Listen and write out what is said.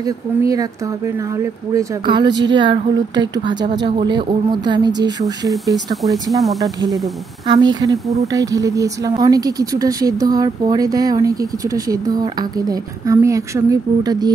কমিয়ে রাখতে হবে, না হলে পুড়ে যাবে। কালো জিরে আর হলুদটা একটু ভাজা ভাজা হলে ওর মধ্যে আমি যে সর্ষের পেস্টটা করেছিলাম ওটা ঢেলে দেবো। আমি এখানে পুরোটাই ঢেলে দিয়েছিলাম। অনেকে কিছুটা সেদ্ধ হওয়ার পরে দেয়, অনেকে কিছুটা সেদ্ধ হওয়ার আগে দেয়। আমি একসঙ্গে পুরোটা দিয়ে